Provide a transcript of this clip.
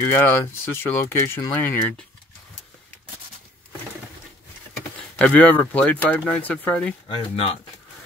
You got a Sister Location lanyard. Have you ever played Five Nights at Freddy? I have not.